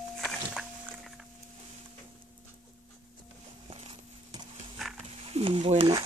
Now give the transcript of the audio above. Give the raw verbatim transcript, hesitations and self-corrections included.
Bueno,